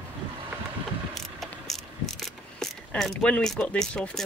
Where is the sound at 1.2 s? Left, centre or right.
Centre.